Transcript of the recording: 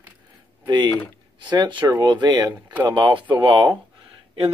The sensor will then come off the wall. In